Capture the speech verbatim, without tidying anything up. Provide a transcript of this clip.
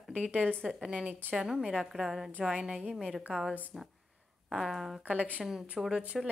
Details నేను ఇచ్చాను. మీరు అక్కడ జాయిన్ అయ్యి మీరు కావాల్సిన కలెక్షన్ చూడొచ్చు.